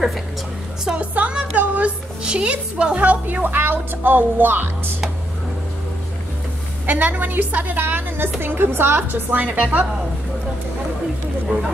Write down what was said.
Perfect. So some of those sheets will help you out a lot. And then when you set it on and this thing comes off, just line it back up.